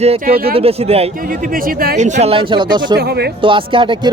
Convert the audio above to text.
কেউ যদি বেশি দেয়, কেউ যদি বেশি দেয় ইনশাল্লাহ ইনশাল্লাহ। দর্শক, তো আজকে হাটে কি